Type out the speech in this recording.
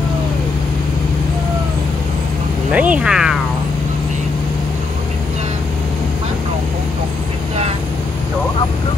Ní hào.